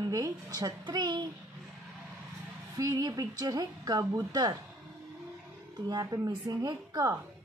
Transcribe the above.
गई छतरी। फिर ये पिक्चर है कबूतर, तो यहाँ पे मिसिंग है क।